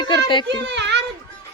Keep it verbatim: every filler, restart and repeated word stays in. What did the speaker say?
करते ॲक्टिंग.